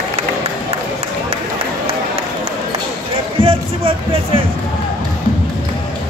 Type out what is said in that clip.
Και έτσι που έπεσες.